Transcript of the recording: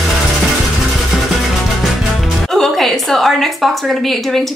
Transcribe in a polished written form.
Ooh, okay, so our next box we're going to be doing